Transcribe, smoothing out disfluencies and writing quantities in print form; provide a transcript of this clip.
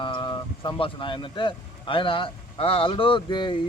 సంభాషణ ఏంటంటే ఆయన అల్లుడు.